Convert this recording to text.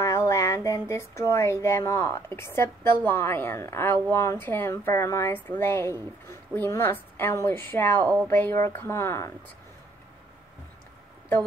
My land and destroy them all, except the lion. I want him for my slave. We must and we shall obey your command. The